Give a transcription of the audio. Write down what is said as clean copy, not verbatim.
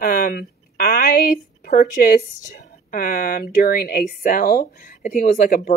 I purchased during a sale. I think it was like a